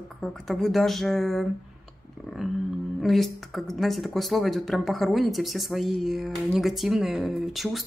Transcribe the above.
Как-то вы даже, ну, есть, как, знаете, такое слово идет, прям похороните все свои негативные чувства.